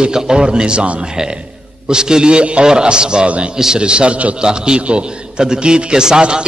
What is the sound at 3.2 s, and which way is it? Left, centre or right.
A man's voice, right.